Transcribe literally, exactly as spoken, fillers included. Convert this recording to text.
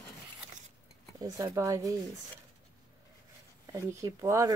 is I buy these. And you keep water.